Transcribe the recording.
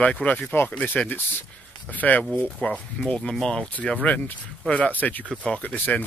Lake, although if you park at this end it's a fair walk, well, more than a mile to the other end. Although that said, you could park at this end.